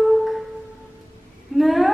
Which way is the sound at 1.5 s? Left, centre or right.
Centre.